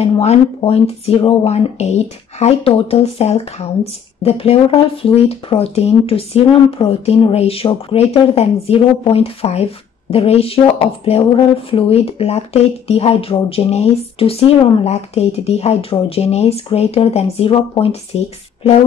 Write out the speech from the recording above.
than 1.018, high total cell counts, the pleural fluid protein to serum protein ratio greater than 0.5, the ratio of pleural fluid lactate dehydrogenase to serum lactate dehydrogenase greater than 0.6,